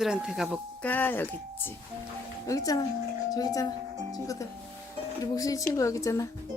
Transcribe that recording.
들한테 가볼까? 여기 있지. 여기 있잖아. 저기 있잖아. 친구들. 우리 복순이 친구 여기 있잖아.